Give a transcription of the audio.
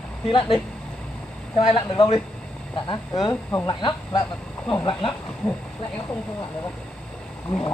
Thì lặn đi. Xem ai lặn được lâu đi. Lặn á? Ừ. Không lạnh lắm. Lặn. Không lạnh lắm. Lạnh nó không lặn được đâu.